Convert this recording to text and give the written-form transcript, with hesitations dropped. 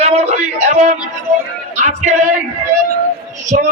করি এবং আজকের এই।